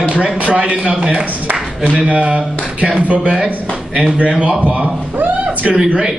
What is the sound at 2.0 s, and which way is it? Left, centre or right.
A man's voice, right.